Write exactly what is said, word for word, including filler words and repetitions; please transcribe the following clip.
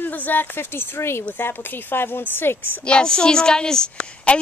The Zach fifty-three with Apple Tree five one six. Yes, he's got his.